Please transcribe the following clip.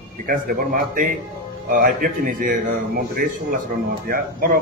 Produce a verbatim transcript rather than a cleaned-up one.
Bikash Debbarma tei I P F T ni je montri Shukla Charan Noatia borok.